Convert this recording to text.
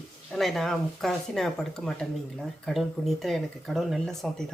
ஆனால் நான் முக்கால்வாசி நான் படுக்க மாட்டேன்னு வைங்களேன். கடவுள் புண்ணியத்தில் எனக்கு கடவுள் நல்ல சாந்தி தான்.